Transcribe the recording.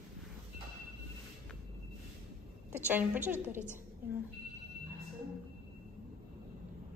Ты что, не будешь дарить ему?